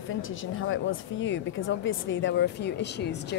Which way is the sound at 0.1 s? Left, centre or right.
Left.